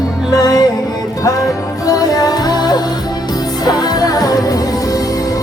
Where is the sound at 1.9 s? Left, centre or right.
Left.